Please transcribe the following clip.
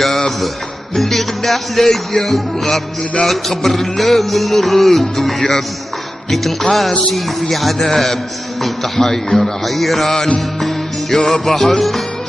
باللي غدا عليا وغاب لا خبر لا من رد وجاب، بقيت نقاسي في عذاب متحير حيران يا بحر.